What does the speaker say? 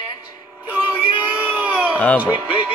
To you! Oh boy.